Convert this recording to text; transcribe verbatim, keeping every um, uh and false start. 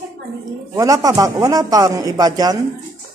Wala pa ba? Wala pang iba dyan?